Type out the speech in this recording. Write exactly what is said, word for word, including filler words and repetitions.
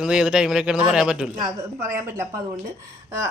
ഏത് ടൈമിലൊക്കെയാണെന്ന് പറയാൻ പറ്റില്ല. അത് പറയാൻ പറ്റില്ല. അപ്പം അതുകൊണ്ട്.